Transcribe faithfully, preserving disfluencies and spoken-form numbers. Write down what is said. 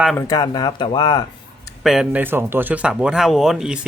เหมือนกันนะครับ แต่ว่าเป็นในส่วนของตัวชุดสามโวลต์ห้าโวลต์ E C.